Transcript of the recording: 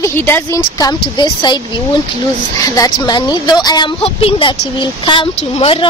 If he doesn't come to this side, we won't lose that money. Though I am hoping that he will come tomorrow.